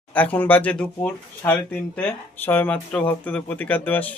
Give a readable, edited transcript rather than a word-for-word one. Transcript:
এখন বাজে দুপুর 3:30, সবেমাত্র ভক্তদের প্রতিকার দেওয়া।